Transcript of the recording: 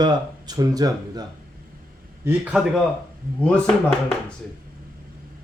존재합니다. 이 카드가 무엇을 말하는지.